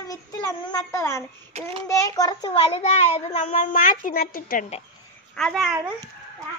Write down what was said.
വിത്തിലന്ന് നട്ടതാണ്. ഇതിന്റെ കുറച്ച് വലുതായത് നമ്മൾ മാറ്റി നട്ടിട്ടുണ്ട്. അതാണ്.